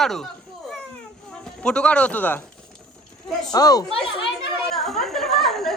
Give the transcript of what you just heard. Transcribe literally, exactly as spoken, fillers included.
काढू फोटो काढू तुझा. हो.